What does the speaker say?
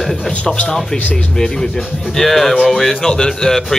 A stop-start pre-season really with you. Yeah, well, it's not the